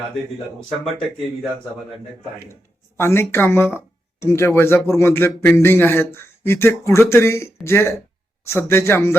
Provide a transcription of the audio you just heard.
आदेश दिला, 100% विधानसभा लढण्यात तयार. अनेक कामं तुमच्या वैजापूरमधले पेंडिंग आहेत. इथे कुठंतरी जे सध्याचे आमदार.